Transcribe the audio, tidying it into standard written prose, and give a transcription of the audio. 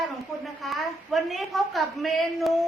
ของคุณนะคะ วันนี้พบกับเมนู